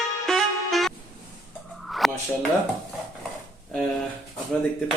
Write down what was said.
মাশাআল্লাহ, আপনারা দেখতে।